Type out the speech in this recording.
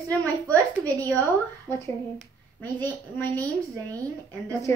This is my first video. What's your name? My name's Zane, and this is